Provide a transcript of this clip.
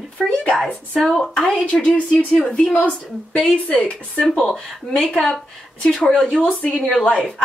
For you guys. So I introduce you to the most basic, simple makeup tutorial you will see in your life.